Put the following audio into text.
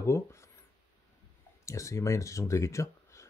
Se- 정도 되겠죠?